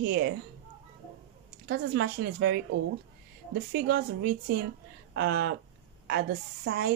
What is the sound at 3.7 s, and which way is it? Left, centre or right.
Speech, right.